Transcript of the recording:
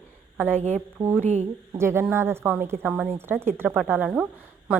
అలాగే పూరి జగన్నాథ స్వామికి సంబంధించిన చిత్రపటాలను.